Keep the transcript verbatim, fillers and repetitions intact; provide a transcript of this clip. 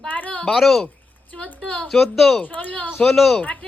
বারো, বারো, চোদ্দ, চোদ্দ, ষোলো, ষোলো।